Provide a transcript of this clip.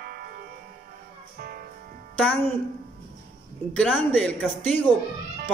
Tan grande el castigo.